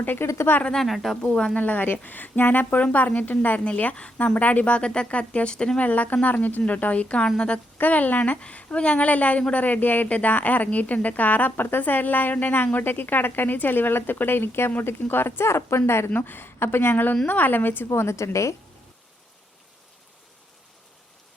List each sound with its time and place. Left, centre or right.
0.2 s speech: left
0.9 s speech: centre
1.2 s a woman's voice: centre
1.5 s a woman's voice: left
4.4 s a woman's voice: left
5.8 s a woman's voice: left
7.8 s speech: left
8.4 s a woman's voice: left
16.1 s speech: left